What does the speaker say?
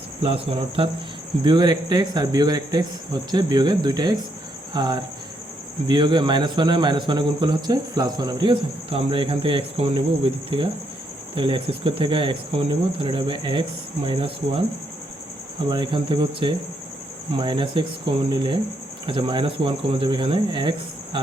Plus one, অর্থাৎ বিয়োগের একটা এক্স আর বিয়োগের একটা এক্স হচ্ছে বিয়োগের দুইটা এক্স, আর বিয়োগে মাইনাস ওয়ান আর মাইনাস ওয়ানে গুণ করলে হচ্ছে প্লাস ওয়ান হবে, ঠিক আছে? তো আমরা এখান থেকে এক্স কমন নেবো উভয় দিক থেকে। তাহলে এক্স স্কোয়ার থেকে এক্স কমন নেবো, তাহলে এটা হবে x minus one. আবার এখান থেকে হচ্ছে minus x common নিলে, আচ্ছা, minus one common যাবে এখানে, এক্স। আর।